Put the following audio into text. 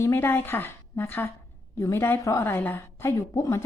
นี้ไม่ได้ค่ะนะคะ อยู่ไม่ได้เพราะอะไรล่ะ ถ้าอยู่ปุ๊บมันจะ